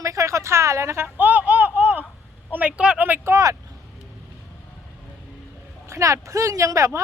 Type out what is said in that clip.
ไม่ค่อยเข้าท่าแล้วนะคะ โอ้โอ้โอ้โอ้ my god โอ้ my god ขนาดผึ้งยังแบบว่า